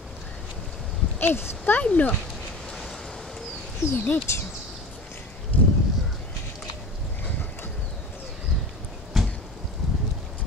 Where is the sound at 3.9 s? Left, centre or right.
Left.